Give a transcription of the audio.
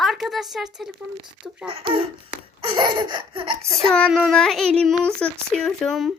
Arkadaşlar, telefonu tuttu bıraktım. Şu an ona elimi uzatıyorum.